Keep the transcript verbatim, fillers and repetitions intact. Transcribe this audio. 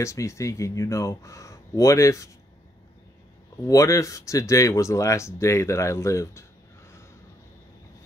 Gets me thinking, you know, what if, what if today was the last day that I lived?